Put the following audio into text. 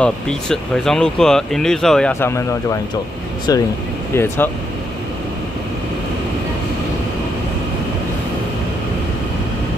B 次回送入库，银绿色为压3分钟就完940列车。